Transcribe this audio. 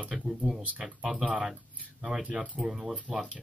Такой бонус, как подарок. Давайте я открою новой вкладке.